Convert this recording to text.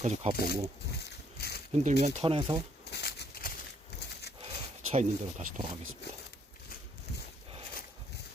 까지 가보고 힘들면 턴해서 차 있는 대로 다시 돌아가겠습니다.